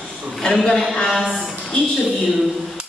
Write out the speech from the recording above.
And I'm going to ask each of you.